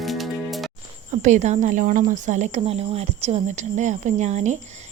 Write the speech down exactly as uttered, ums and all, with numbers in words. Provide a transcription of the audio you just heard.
അപ്പോൾ ഇതാ നല്ലോണം മസാലയൊക്കെ നല്ലോണം അരച്ച് വന്നിട്ടുണ്ട്. അപ്പോൾ ഞാൻ